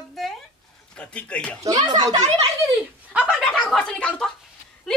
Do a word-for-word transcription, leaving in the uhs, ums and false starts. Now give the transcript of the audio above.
कथी कहिया? ये सब तारी बारी दीदी अपन बेटा के घर से निकालू तो।